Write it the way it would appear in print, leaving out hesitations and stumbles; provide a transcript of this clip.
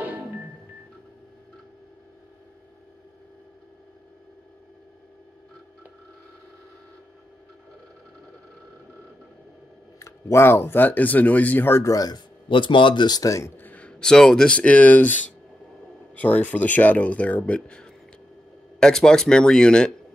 Wow, that is a noisy hard drive. Let's mod this thing. So this is, sorry for the shadow there, but Xbox memory unit.